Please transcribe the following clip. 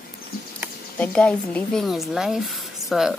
The guy is living his life, so.